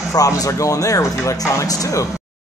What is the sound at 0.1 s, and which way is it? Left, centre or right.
Speech, left.